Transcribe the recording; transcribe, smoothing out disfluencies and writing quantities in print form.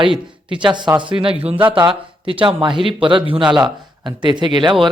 तिच्या सासरी न घेऊन जाता तिच्या माहेरी परत घेऊन आला आणि तेथे गेल्यावर.